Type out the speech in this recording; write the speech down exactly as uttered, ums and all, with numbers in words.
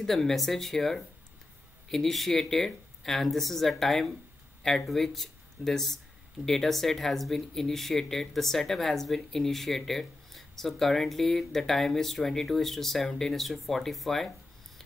The message here, initiated, and this is the time at which this data set has been initiated, the setup has been initiated. So currently the time is twenty-two is to seventeen is to forty-five.